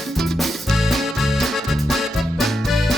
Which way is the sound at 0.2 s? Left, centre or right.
Centre.